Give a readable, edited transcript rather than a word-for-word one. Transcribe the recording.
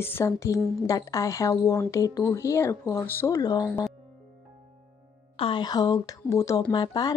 Something that I have wanted to hear for so long. I hugged both of my parents.